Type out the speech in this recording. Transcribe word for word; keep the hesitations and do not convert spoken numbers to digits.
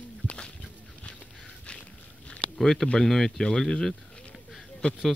Какое-то больное тело лежит под.